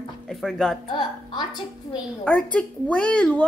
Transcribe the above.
I forgot. Arctic whale. Arctic whale.